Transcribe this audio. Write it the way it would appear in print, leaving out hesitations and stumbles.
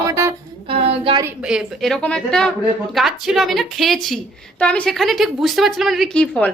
একটা গাড়ি এরকম একটা গাছ ছিল, আমি না খেয়েছি, তো আমি সেখানে ঠিক বুঝতে পারছিলাম না এটা কী ফল।